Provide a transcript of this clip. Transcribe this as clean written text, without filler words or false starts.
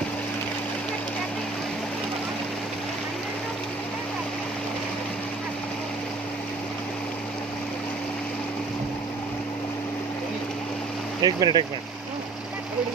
एक मिनट, एक मिनट।